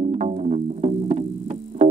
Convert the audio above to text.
(no speech)